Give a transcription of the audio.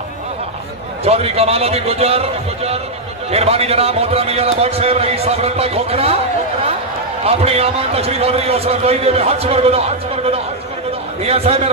चौधरी कमालुद्दीन गुजर, मेहरबानी जनाब मोहतरम मियां बख्श साहब, रईस साहब रत्ता खोखरा, अपनी आमद तशरीफ आवरी हौसला अफजाई दे बेहद शुक्रगुजार। मियां साहब।